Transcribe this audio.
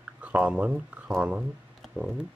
Conlon, Conlon, boom.